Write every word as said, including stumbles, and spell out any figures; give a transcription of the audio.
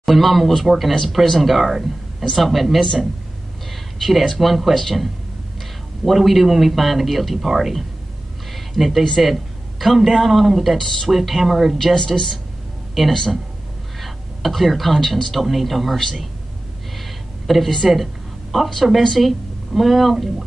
When Mama was working as a prison guard and something went missing, she'd ask one question. What do we do when we find the guilty party? And if they said, come down on them with that swift hammer of justice, innocent. A clear conscience don't need no mercy. But if they said, Officer Bessie, well,